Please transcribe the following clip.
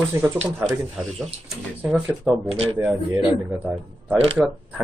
먹었으니까 조금 다르긴 다르죠. 이게 생각했던 몸에 대한 이해라든가 다이어트가.